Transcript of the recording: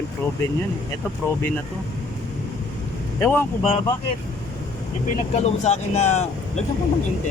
Proven yun eh. Ito proven na to. Ewan ko ba, bakit? Yung pinagkaloob sa akin na lagyan ko ng.